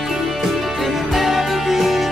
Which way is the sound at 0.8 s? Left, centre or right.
Centre.